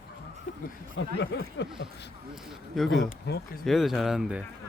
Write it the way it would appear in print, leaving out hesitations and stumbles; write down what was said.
여기도 얘도 잘하는데.